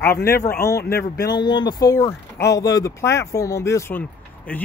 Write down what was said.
I've never been on one before, although the platform on this one, as